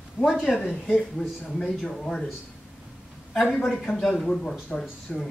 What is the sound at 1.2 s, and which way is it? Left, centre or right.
A man's voice, centre.